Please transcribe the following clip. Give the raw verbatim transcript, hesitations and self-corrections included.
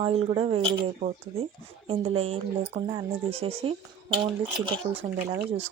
Oil కూడా వేడిగా అయిపోతుంది. ఇందులో ఏం లేకుండా అన్నీ తీసేసి ఓన్లీ చింతపులుసు ఉండేలాగా చూసుకో.